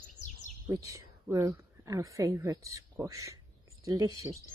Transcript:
which were our favorite squash. It's delicious.